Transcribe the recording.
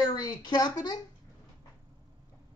Kapanen.